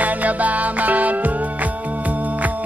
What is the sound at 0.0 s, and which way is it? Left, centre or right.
Music, right.